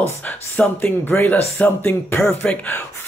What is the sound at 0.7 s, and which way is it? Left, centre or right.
Speech, left.